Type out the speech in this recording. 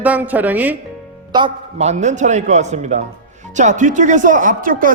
해당 차량이 딱 맞는 차량일 것 같습니다. 자, 뒤쪽에서 앞쪽까지.